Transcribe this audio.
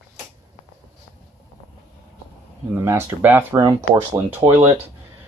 In the master bathroom, porcelain toilet.